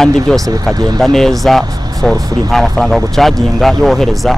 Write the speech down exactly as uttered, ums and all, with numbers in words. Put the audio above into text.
Kandi byose bikagenda neza for free, nta mafaranga bagucaginga iyo wohereza.